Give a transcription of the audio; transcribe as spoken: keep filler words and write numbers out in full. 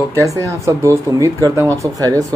तो कैसे हैं आप सब दोस्त, उम्मीद करता हूँ आप सब खैरियत से।